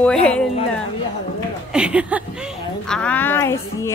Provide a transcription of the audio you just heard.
Abuela. Ah, es cierto.